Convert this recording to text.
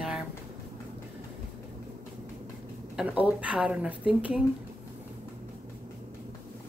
An old pattern of thinking.